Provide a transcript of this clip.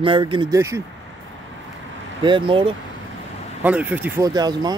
American edition. Bad motor, 154,000 miles.